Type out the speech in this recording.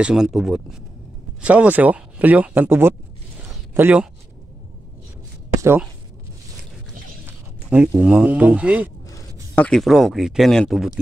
Ese man tubot. Sabe se, oh? Talyo, tan tubot. Talyo. Este, oh. Ay, umang tu. Umang se. Aki, bro, aki. Tiene yan tubot.